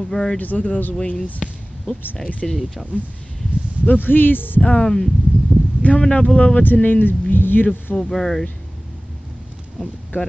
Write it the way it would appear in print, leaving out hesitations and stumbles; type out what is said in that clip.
Bird. Just look at those wings. Oops, I accidentally dropped them. But please, comment down below what to name this beautiful bird. Oh my god.